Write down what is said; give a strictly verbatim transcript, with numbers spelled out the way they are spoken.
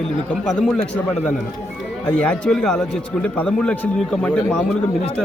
Income పదమూడు లక్షలు పడ్డది అన్నారు. అది యాక్చువల్గా ఆలోచించుకుంటే పదమూడు లక్షల ఇన్కమ్ అంటే మామూలుగా మినిస్టర్.